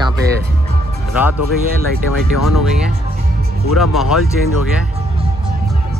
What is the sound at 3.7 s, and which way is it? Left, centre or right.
Speech, centre.